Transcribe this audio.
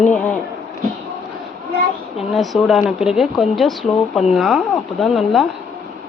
எண்ணெய் சூடான பிறகு கொஞ்சம் ஸ்லோ பண்ணலாம். அப்போ தான் நல்லா.